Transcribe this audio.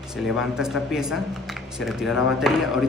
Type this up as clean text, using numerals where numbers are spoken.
Se levanta esta pieza, se retira la batería.